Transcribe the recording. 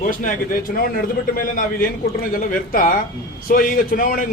ಘೋಷಣೆ ಆಗಿದೆ. ಚುನಾವಣೆ ನಡೆದು ಬಿಟ್ಟ ಮೇಲೆ ನಾವು ಇದೇನು ಕೊಟ್ಟರು ಇದೆಲ್ಲ ವ್ಯರ್ಥ. ಸೊ ಈಗ ಚುನಾವಣೆ.